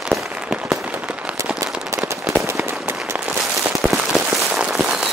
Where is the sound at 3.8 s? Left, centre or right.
Centre.